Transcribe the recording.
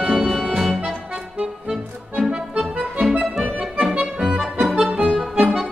(no speech)